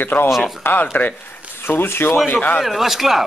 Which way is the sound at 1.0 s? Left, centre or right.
Left.